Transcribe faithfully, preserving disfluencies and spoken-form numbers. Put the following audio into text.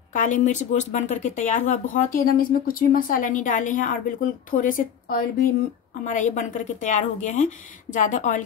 काली मिर्च गोश्त बन करके तैयार हुआ। बहुत ही एकदम इसमें कुछ भी मसाला नहीं डाले हैं और बिल्कुल थोड़े से ऑयल भी हमारा ये बन करके तैयार हो गया है। ज़्यादा ऑयल।